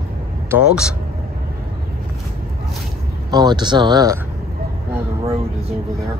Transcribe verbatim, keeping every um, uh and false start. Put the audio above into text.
Dogs? I don't like the sound of that. Well, the road is over there.